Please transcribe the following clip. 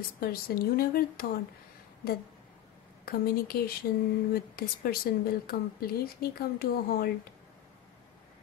This person. You never thought that communication with this person will completely come to a halt.